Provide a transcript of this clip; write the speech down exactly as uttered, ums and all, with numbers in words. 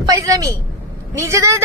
ফাইজলামি নিজেদের।